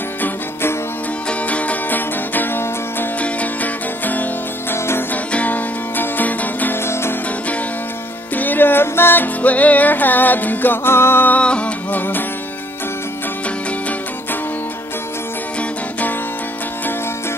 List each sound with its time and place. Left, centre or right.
0.2 s music: left
1.5 s music: left
3.2 s music: left
6.8 s music: left
8.4 s music: left
11.3 s music: left